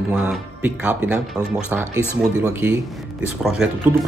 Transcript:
Uma picape, né? Vamos mostrar esse modelo aqui, esse projeto, tudo.